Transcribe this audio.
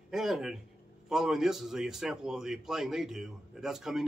And following this is a sample of the playing they do. That's coming